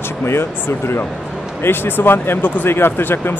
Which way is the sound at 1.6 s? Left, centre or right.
Left.